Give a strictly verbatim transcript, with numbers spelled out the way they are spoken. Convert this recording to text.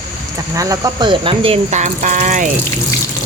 จากนั้นเราก็เปิดน้ำเย็นตามไป